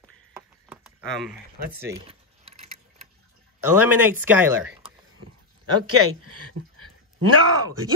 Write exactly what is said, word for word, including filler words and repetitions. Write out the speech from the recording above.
Um, let's see. Eliminate Skylar. Okay. No! You